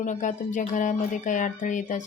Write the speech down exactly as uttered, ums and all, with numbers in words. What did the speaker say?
नका. तुमच्या घरामध्ये काही अडथळे येत असेल.